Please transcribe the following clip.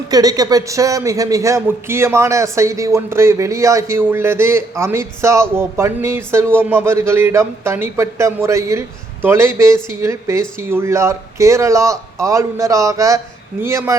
கிடைக்கப்பெற்ற மிக மிக முக்கியமான செய்தி ஒன்று வெளியாகியுள்ளது. அமித்ஷா ஓ பன்னீர்செல்வம் அவர்களிடம் தனிப்பட்ட முறையில் தொலைபேசியில் பேசியுள்ளார். கேரளா ஆளுநராக நியம.